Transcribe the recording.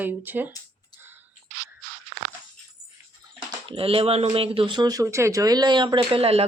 છે. એટલે લેવાનું મેં કીધું શું શું છે જોઈ લઈએ આપણે પહેલાં.